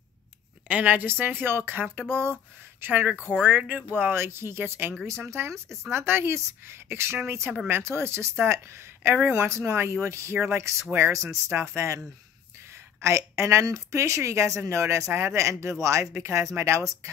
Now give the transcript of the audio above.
And I just didn't feel comfortable trying to record while he gets angry sometimes. It's not that he's extremely temperamental. It's just that every once in a while you would hear like swears and stuff, and I'm pretty sure you guys have noticed I had to end the live because my dad was